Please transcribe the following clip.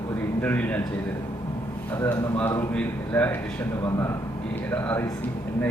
ഒരു ഇന്റർവ്യൂ ഞാൻ ചെയ്തിരുന്നു. അത് അന്ന് മാതൃഭൂമിയിൽ എല്ലാ എഡിഷനിലും വന്നതാണ്. ഈ REC NI.